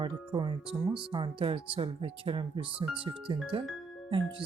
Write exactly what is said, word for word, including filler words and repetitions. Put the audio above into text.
Harika oyuncumuz Hande Erçel ve Kerem Bürsin çiftinden en güzel.